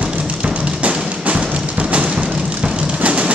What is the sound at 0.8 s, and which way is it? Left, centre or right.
Music, right.